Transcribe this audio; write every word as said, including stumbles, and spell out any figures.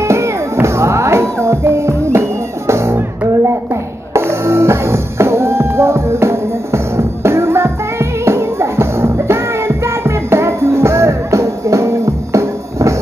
All day, burlap bag, ice cold water running through my veins. Try and drag me back to work again.